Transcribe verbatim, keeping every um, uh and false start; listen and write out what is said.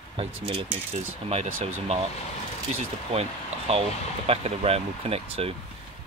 eighty millimeters and made ourselves a mark. This is the point the hole at the back of the ram will connect to.